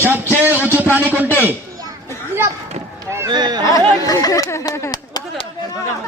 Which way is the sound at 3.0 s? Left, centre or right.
Right.